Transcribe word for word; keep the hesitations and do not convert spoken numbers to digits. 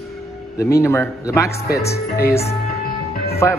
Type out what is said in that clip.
The minimum, the max speed is five.